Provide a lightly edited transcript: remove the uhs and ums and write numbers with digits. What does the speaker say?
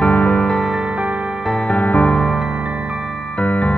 (no speech)